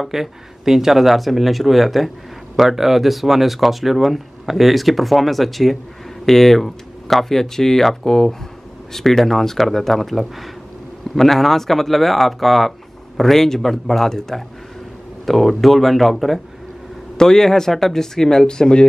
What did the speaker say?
आपके 3-4 हज़ार से मिलने शुरू हो जाते हैं, but this one is costlier one। इसकी परफॉर्मेंस अच्छी है, ये काफ़ी अच्छी आपको स्पीड एनहांस कर देता है। मतलब मैंने एनहांस का मतलब है आपका रेंज बढ़ा देता है। तो dual band router है। तो ये है सेटअप जिसकी हेल्प से मुझे।